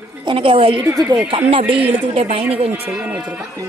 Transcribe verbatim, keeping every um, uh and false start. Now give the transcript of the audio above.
எனக்கு அவ இடிச்சுட்டு கண்ணை அப்படியே இழுத்துக்கிட்டே பயணி கொஞ்சம் செய்யணும் வச்சுருக்கேன்.